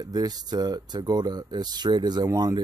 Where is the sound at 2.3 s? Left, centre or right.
Right.